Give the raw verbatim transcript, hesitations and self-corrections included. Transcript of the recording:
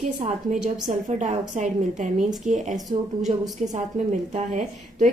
के साथ में जब सल्फर डाइऑक्साइड मिलता है, मीन्स कि S O two जब उसके साथ में मिलता है तो एक।